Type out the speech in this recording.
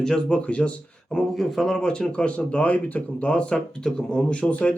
Bakacağız. Ama bugün Fenerbahçe'nin karşısında daha iyi bir takım, daha sert bir takım olmuş olsaydı.